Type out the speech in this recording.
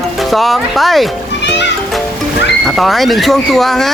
สองไป ต่อให้หนึ่งช่วงตัวนะ